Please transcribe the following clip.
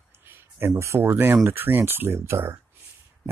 And before them, the Trents lived there.